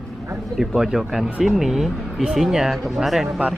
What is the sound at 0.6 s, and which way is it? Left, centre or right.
Speech, centre.